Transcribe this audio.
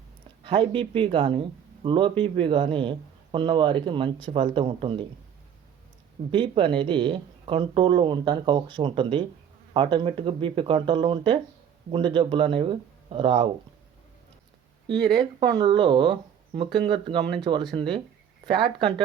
High BP కానీ low BP కానీ ఉన్నవారికి మంచి ఫలితం ఉంటుంది. బీపీ అనేది కంట్రోల్లో ఉండటానికి అవకాశం ఉంటుంది. ఆటోమేటిక్గా బీపీ కంట్రోల్లో ఉంటే గుండె జబ్బులు అనేవి రావు. ఈ రేగి పండ్లలో ముఖ్యంగా గమనించవలసింది ఫ్యాట్ కంటెంట్.